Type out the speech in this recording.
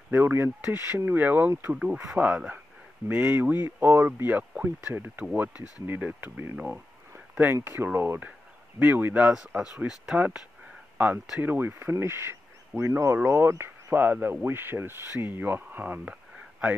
The orientation we are going to do, Father, may we all be acquainted to what is needed to be known. Thank you, Lord. Be with us as we start until we finish. We know, Lord, Father, we shall see your hand. I